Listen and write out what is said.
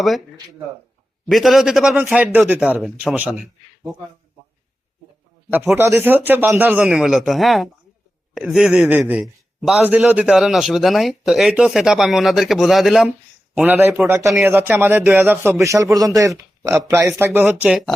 হবে, ভিতরেও দিতে পারবেন, সাইড দিয়েও দিতে পারবেন, সমস্যা নেই। না, ফোটা দিতে হচ্ছে বান্ধার জন্য মূলত। হ্যাঁ, জি জি জি জি, বাঁশ দিলেও দিতে পারেন, অসুবিধা নাই। তো এই তো সেট আমি ওনাদেরকে বোঝা দিলাম, ওনারা এই প্রোডাক্টটা নিয়ে যাচ্ছে। আমাদের 2024 সাল পর্যন্ত এর প্রাইস থাকবে হচ্ছে।